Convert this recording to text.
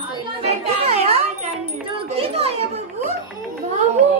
Babu.